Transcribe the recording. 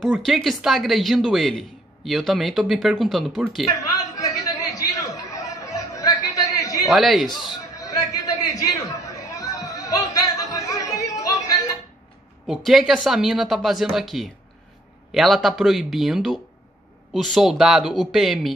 Por que que está agredindo ele? E eu também tô me perguntando por quê. Armado, pra quem tá agredindo? Pra quem tá agredindo? Olha isso. Pra quem tá agredindo? Ó o cara tá fazendo. Ó o cara tá... O que que essa mina tá fazendo aqui? Ela tá proibindo o soldado, o PM,